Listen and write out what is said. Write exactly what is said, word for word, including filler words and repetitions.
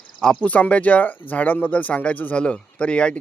हापूस आंब्याच्या झाडांबद्दल सांगायचं झालं तर या.